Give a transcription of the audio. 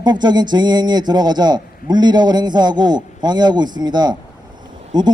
합법적인 쟁의행위에 들어가자 물리력을 행사하고 방해하고 있습니다.